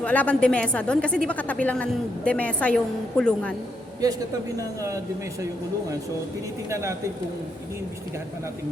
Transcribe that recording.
Wala bang demesa doon? Kasi di ba katabi lang ng demesa yung kulungan? Yes, katabi ng Demesa yung kulungan. So tinitingnan natin kung iniimbestigahan pa natin.